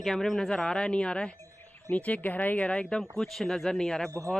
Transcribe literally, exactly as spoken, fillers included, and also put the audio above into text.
कैमरे में नज़र आ रहा है नहीं आ रहा है, नीचे गहराई गहराई एकदम कुछ नज़र नहीं आ रहा है, बहुत।